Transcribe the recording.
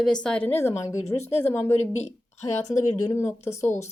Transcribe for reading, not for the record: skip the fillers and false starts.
Vesaire ne zaman görürüz? Ne zaman böyle bir hayatında bir dönüm noktası olsa.